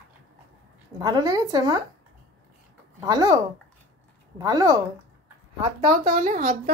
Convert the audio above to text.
ভালো লেগেছে মা? ভালো ভালো। হাত দাও তাহলে, হাত দাও।